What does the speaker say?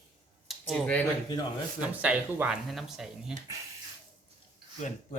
โอ้ เปื้อนพี่น้องเอ้ย เปื้อน น้ำใสคือหวานให้น้ำใสนี่ เปื้อน เปื้อน